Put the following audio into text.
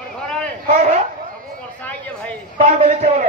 ଘର ଆଡ଼େ? ହଁ, ହଁ। ସବୁ ବର୍ଷା ହେଇଛେ ଭାଇ। ପାନ୍ ବୋଲିଛେ ବୋଲ।